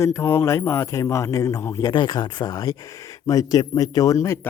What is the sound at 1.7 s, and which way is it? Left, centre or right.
Speech, left.